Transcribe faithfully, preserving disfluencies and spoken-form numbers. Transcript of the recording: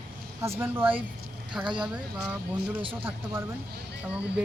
Husband wife থাকা যাবে বা বন্ধুরা এসেও থাকতে পারবেন এবং।